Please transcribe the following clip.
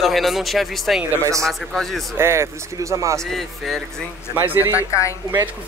O Renan não tinha visto ainda, mas... Ele usa máscara por causa disso? É, por isso que ele usa máscara. Ih, Félix, hein? Já mas ele... Atacar, hein? O médico